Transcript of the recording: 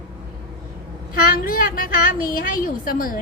ทางเลือกนะคะมีให้อยู่เสมอ